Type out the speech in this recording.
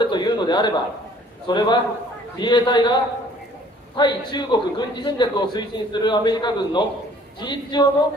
というのであれば、それは自衛隊が対中国軍事戦略を推進するアメリカ軍の事実上の。